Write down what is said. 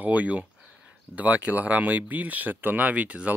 Вагою 2 кг і більше, то навіть.